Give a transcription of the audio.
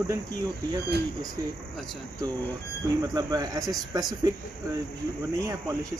Wooden की होती है कोई इसके। अच्छा। तो कोई मतलब ऐसे स्पेसिफिक वो नहीं है पॉलिश।